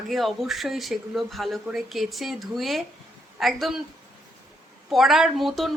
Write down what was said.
আগে অবশ্যই সেগুলো ভালো করে কেচে ধুয়ে একদম পরার মতন।